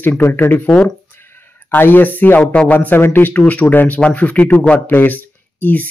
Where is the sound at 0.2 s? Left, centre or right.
Left.